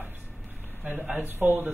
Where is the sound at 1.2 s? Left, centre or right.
Right.